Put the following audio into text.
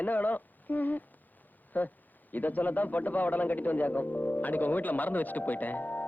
என்ன வேணும்? இத சொல்லத்தான் பட்டு பாவாடெல்லாம் கட்டிட்டு வந்தியாக்கும். அன்னைக்கு உங்க வீட்டுல மறந்து வச்சுட்டு போயிட்டேன்.